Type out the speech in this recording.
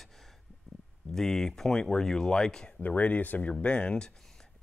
The point where you like the radius of your bend.